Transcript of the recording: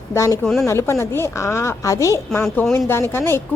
దానికి ఉన్న నలుపు అన్నది అది మనం తోమిన దానికన్నా ఎక్కువ.